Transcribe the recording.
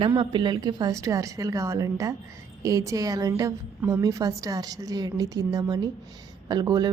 మా పిల్లలకి ఫస్ట్ అరిసెలు కావాలంట. ఏ చేయాలంటే మమ్మీ ఫస్ట్ అరిసెలు చేయండి తిందామని వాళ్ళు గోల.